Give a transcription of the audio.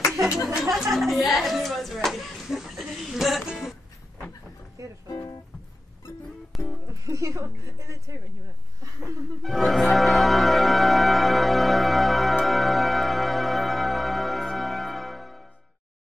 Yeah, it was ready. Beautiful. Is it too when you were like...